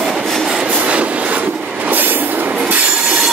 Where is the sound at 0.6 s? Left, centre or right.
Right.